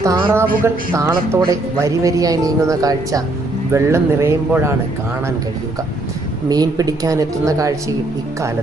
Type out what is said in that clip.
താറാവുകൾ താളത്തോടെ വരിവരിയായി നീങ്ങുന്ന കാഴ്ച വെള്ളം നിറയുമ്പോഴാണ് കാണാൻ കഴിയുക. മീൻ പിടിക്കാനെത്തുന്ന കാഴ്ചയും ഇക്കാലത്ത്.